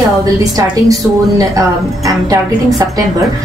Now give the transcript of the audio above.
Will be starting soon. I'm targeting September.